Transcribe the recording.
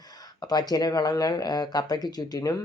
പച്ചില വളങ്ങൾ കപ്പയ്ക്ക് ചുറ്റിനും.